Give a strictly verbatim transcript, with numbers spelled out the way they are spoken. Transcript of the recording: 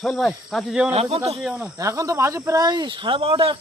চল ভাই, কাছে যেও না, বেশি এখন তো কাছে যেও না। এখন তো বাজে প্রায় সাড়ে বারোটা।